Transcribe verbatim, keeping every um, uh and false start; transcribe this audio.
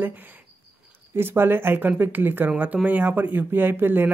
इस वाले आइकन पे क्लिक करूंगा। तो मैं यहाँ पर U P I पे लेना।